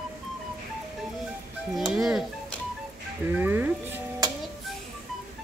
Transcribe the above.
2, 3.